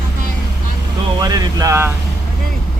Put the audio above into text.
तो वरेरीतला.